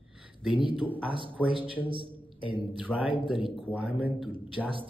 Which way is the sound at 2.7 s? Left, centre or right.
Centre.